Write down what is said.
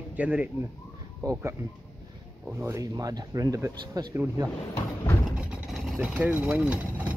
Generating the fog curtain. Oh no, these mad roundabouts. What's going on here? The cow wine.